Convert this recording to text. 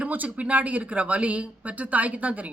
பெருமூச்சுக்கு பின்னாடி இருக்கிற வலி பெற்ற தாய்க்கு தான் தெரியும்.